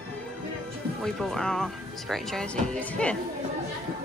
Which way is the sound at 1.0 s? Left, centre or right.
Centre.